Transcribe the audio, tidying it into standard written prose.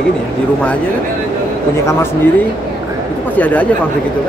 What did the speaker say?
Gini ya, di rumah aja kan, punya kamar sendiri, itu pasti ada aja konflik itu kan.